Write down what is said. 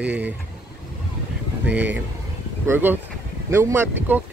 de juegos neumáticos.